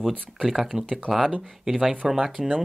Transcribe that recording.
Vou clicar aqui no teclado, ele vai informar que não